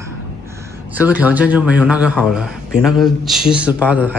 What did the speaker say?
这个条件就没有那个好了，比那个78的还。